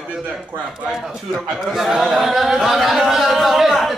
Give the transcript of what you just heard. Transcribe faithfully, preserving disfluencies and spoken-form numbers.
Did that crap. I chewed up, I cut it all up. No, no, no, no, no, no.